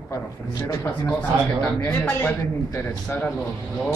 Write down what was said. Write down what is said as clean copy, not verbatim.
Para ofrecer otras cosas que también les pueden interesar a los dos.